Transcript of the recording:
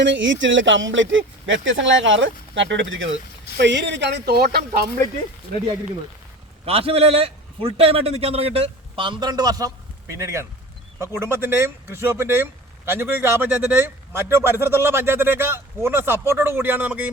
ഈ ചെടികൾ കംപ്ലീറ്റ് വ്യത്യസ്തങ്ങളായ കളർ നട്ടുപിടിപ്പിച്ചിരിക്കുന്നത്. അപ്പോൾ ഈ രീതിക്കാണ് ഈ തോട്ടം കംപ്ലീറ്റ് റെഡിയാക്കിയിരിക്കുന്നത്. കാർഷിക മേഖലയിലെ ഫുൾ ടൈമായിട്ട് നിൽക്കാൻ തുടങ്ങിയിട്ട് 12 വർഷം പിന്നിടുകയാണ്. അപ്പോൾ കുടുംബത്തിന്റെയും കൃഷി വകുപ്പിന്റെയും കഞ്ഞിക്കുഴി ഗ്രാമപഞ്ചായത്തിന്റെയും മറ്റു പരിസരത്തുള്ള പഞ്ചായത്തിന്റെയൊക്കെ പൂർണ്ണ സപ്പോർട്ടോട് കൂടിയാണ് നമുക്ക് ഈ